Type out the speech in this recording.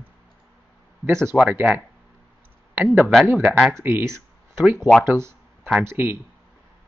This is what I get. And the value of the x is 3/4 times a.